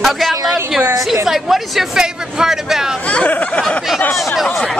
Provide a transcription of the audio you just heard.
Okay, I love you. She's like, what is your favorite part about helping children?